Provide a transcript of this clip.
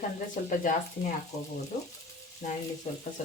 ಅಂದರೆ ಸ್ವಲ್ಪ ಜಾಸ್ತಿನೇ ಹಾಕ್ಕೋಬೋದು. ನಾನಿಲ್ಲಿ ಸ್ವಲ್ಪ ಸ್ವಲ್ಪ.